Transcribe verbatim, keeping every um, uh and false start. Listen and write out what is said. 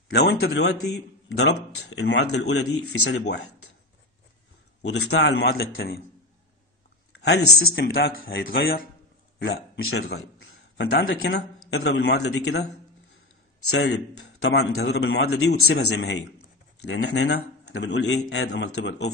لو انت دلوقتي ضربت المعادلة الأولى دي في سالب واحد وضفتها على المعادلة التانية، هل ال system بتاعك هيتغير؟ لا، مش هيتغير. فانت عندك هنا اضرب المعادلة دي كده سالب، طبعا انت هتضرب المعادلة دي وتسيبها زي ما هي، لأن إحنا هنا إحنا بنقول إيه؟ add a multiple of.